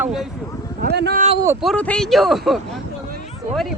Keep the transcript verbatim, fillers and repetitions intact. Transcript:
હવે ન આવું, પૂરું થઈ ગયું. સોરી.